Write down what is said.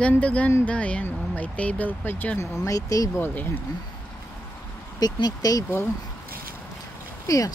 Ganda-ganda. Yan, oh, may table pa dyan. Oh, may table. Yan, oh. Picnic table. Ayan.